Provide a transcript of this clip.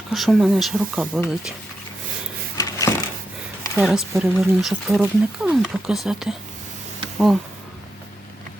А що в мене ж рука болить? Зараз переверну, щоб виробника вам показати. О.